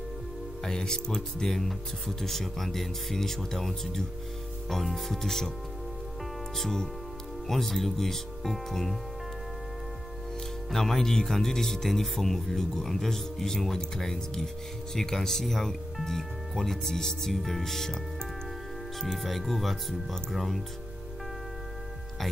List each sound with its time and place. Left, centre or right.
0.7 s speech: centre
6.5 s speech: centre
10.7 s speech: centre
18.9 s speech: centre